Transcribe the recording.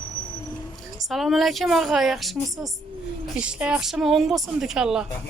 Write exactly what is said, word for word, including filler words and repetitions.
Assalomu alaykum og'a, yaxshimisiz? Ishlar yaxshimi? O'ng bo'lsin do'konlar.